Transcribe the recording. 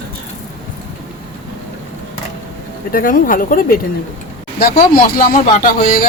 এটাকে আমি ভালো করে বেটে নেব। দেখো মশলা আমার বাটা হয়ে গেছে।